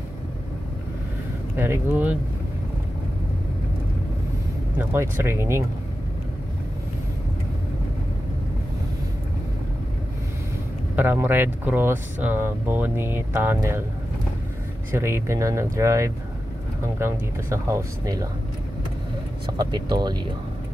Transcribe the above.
Very good. Nako, it's raining. From Red Cross, Boni Tunnel. Si Raven na nag-drive hanggang dito sa house nila sa Kapitolyo.